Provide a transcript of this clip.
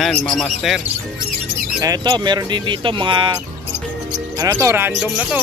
Ayan, mga master. Eto, meron din dito mga ano to, random na to.